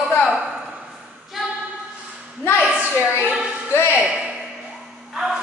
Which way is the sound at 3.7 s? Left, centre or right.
Left.